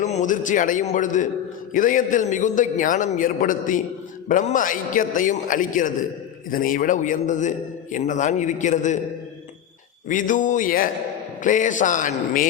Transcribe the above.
முதிர்ச்சி அடையும் பொழுது இதயத்தில் மிகுந்த ஞானம் ஏற்படுத்தி பிரம்ம ஐக்கியத்தையும் அளிக்கிறது. இதனை விட உயர்ந்தது என்னதான் இருக்கிறது? விதூய கிளேசான்மே.